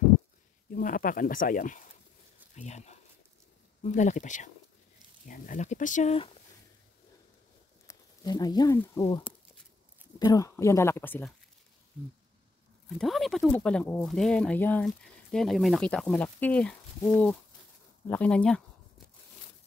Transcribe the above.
Yung maapakan ba, sayang. Ayan. Lalaki pa siya. Ayan, lalaki pa siya. Then, ayan. Oh. Pero, ayan, lalaki pa sila. Ang dami patubo pa lang. Oh, then, ayan. Then, ayun, may nakita ako malaki. Oh, malaki na niya.